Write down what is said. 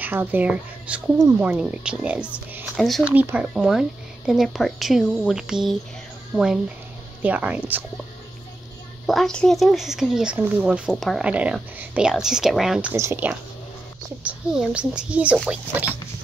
How their school morning routine is. And this will be part one, then their part two would be when they are in school. Well, actually, I think this is just gonna be one full part. I don't know. But yeah, let's just get right on to this video. So Cam, since he is awake, buddy.